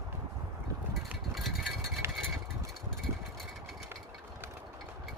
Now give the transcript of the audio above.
(no speech)